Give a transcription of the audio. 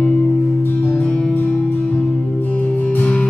(no speech)